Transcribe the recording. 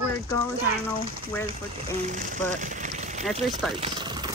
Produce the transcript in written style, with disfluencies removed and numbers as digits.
Where it goes, I don't know where the fuck it ends, but that's where it starts.